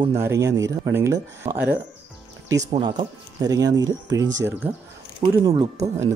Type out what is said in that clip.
നാരങ്ങാ നീര് വേണമെങ്കിൽ അര ടീസ്പൂൺ ആക്കാം. നാരങ്ങാ നീര് പിഴിഞ്ഞ് ചേർക്കുക. ഒരു നുള്ളുപ്പ് അതിന്.